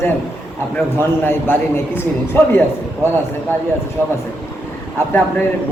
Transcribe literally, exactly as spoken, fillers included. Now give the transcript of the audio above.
আপনার ঘর নাই, বাড়ি নেই, কিছুই নেই, সবই আছে, ঘর আছে, বাড়ি আছে, সব আছে। আপনি আপনার।